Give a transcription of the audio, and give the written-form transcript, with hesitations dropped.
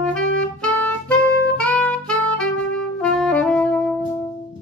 (no speech)